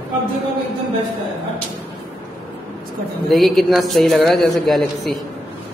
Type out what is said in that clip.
अब देखो एकदम बेस्ट है। देखिए कितना सही लग रहा है, जैसे गैलेक्सी।